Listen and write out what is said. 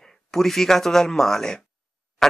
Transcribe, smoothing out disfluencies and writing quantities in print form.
purificato dal male.